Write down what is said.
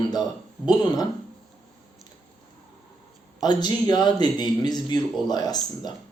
Bulunan acı yağ dediğimiz bir olay aslında.